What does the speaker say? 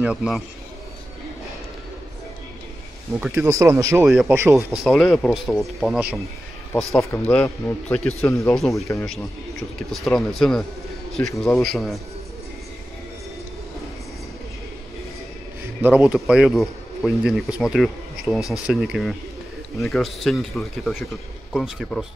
Понятно. Ну, какие-то странные шеллы, я по шеллам поставляю просто вот по нашим поставкам, да. Ну, таких цен не должно быть, конечно. Что-то какие-то странные цены, слишком завышенные. До работы поеду в понедельник, посмотрю, что у нас с ценниками. Мне кажется, ценники тут какие-то вообще как конские просто.